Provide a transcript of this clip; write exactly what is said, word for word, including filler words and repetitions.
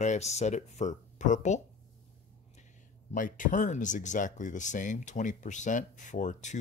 I have set it for purple. My turn is exactly the same, twenty percent for two.